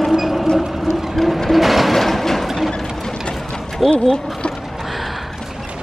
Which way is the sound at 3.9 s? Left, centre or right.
Centre.